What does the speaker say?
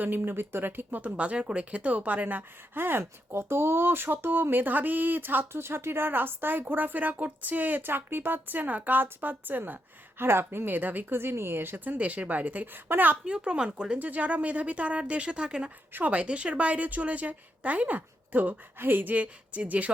নিম্নবিত্তরা ঠিক মতন বাজার করে খেতেও পারে না। হ্যাঁ, কত শত মেধাবী ছাত্রছাত্রীরা রাস্তায় ঘোরাফেরা করছে, চাকরি পাচ্ছে না, কাজ পাচ্ছে না, আর আপনি মেধাবী খুঁজে নিয়ে এসেছেন দেশের বাইরে থেকে। মানে আপনিও প্রমাণ করলেন যে যারা মেধাবী তারা আর দেশে থাকে না, সবাই দেশের বাইরে চলে যায়, তাই না? তো এই যে যেসব